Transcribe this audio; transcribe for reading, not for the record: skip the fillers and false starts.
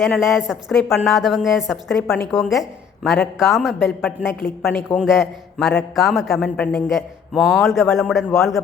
சேனலை சப்ஸ்கிரைப் பண்ணாதவங்க சப்ஸ்கிரைப் பண்ணிக்கோங்க. மறக்காமல் பெல் பட்டனை கிளிக் பண்ணிக்கோங்க. மறக்காமல் கமெண்ட் பண்ணுங்கள். வாழ்க வளமுடன், வாழ்க.